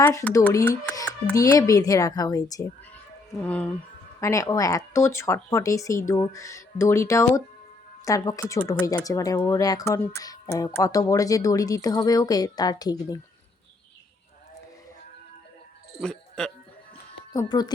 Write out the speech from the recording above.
দড়ি দিয়ে বেঁধে রাখা হয়েছে। মানে ও এত ছটফটে, সেই দড়িটাও তার পক্ষে ছোটো হয়ে যাচ্ছে। মানে ওর এখন কত বড় যে দড়ি দিতে হবে ওকে তার ঠিক নেই। তো প্রতি।